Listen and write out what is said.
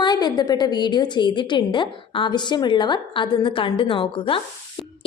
ബന്ധപ്പെട്ട വീഡിയോ ചെയ്തിട്ടുണ്ട്. ആവശ്യമുള്ളവർ അതൊന്ന് കണ്ടു നോക്കുക.